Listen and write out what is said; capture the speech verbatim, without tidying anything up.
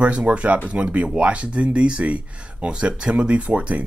Person workshop is going to be in Washington, D C on September the fourteenth.